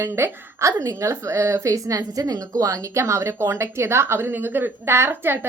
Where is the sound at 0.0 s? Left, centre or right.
Right.